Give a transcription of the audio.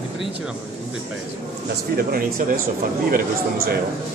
Di Principe, ma per tutto il paese. La sfida però inizia adesso a far vivere questo museo.